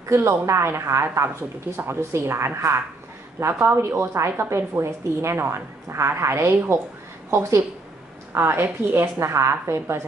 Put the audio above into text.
ขึ้นลงได้นะคะ ต่ำสุดอยู่ที่ 2.4 ล้านค่ะ แล้วก็video size ก็เป็น Full HD แน่นอนนะคะ ถ่ายได้ 6 60 FPS นะคะ frame per.